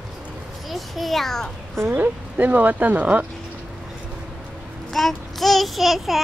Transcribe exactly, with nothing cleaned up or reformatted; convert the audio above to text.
うん？全部終わったの？